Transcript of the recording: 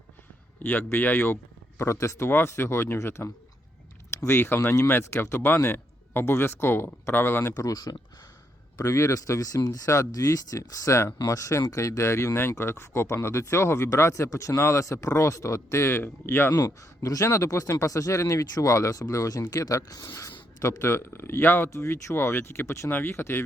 Якби я його протестував сьогодні вже там, виїхав на німецькі автобани, обов'язково, правила не порушуємо. Провірив 180, 200, все, машинка йде рівненько, як вкопана. До цього вібрація починалася просто. От ти, я, ну, дружина, допустимо, пасажири не відчували, особливо жінки, так? Тобто я от відчував, я тільки починав їхати, я